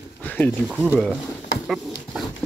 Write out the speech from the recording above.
Et du coup, bah, hop.